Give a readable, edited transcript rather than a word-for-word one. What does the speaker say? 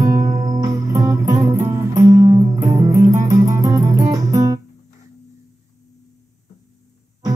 (no speech)